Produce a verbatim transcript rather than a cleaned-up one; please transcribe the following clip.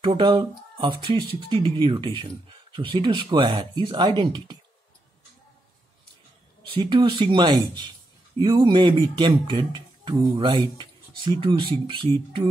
Total of three hundred sixty degree rotation. So C two square is identity. C two sigma H. You may be tempted to write C two, C two.